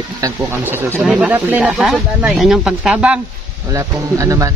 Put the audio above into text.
Tagpo kami sa susunod. Sa inyong pagtabang. Wala pong ano man.